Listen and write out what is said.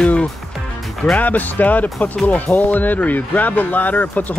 You grab a stud, it puts a little hole in it, or you grab the ladder, it puts a